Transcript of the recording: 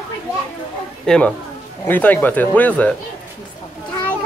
Emma, what do you think about this? What is that?